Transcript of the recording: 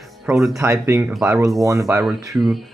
Prototyping, Viral 1, Viral 2.